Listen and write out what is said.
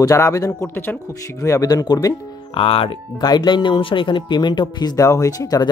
তো যারা আবেদন করতে চান খুব শীঘ্রই আবেদন করবেন। আর গাইডলাইন অনুসারে এখানে পেমেন্ট অফ ফিস দেওয়া হয়েছে। যারা